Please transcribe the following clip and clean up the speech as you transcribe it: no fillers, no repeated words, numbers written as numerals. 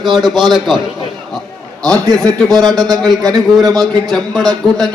പാലക്കാട്. ആദ്യ സെറ്റ് പോരാട്ടം തങ്ങൾക്ക് അനുകൂലമാക്കി ചെമ്പടക്കൂട്ടങ്ങൾ.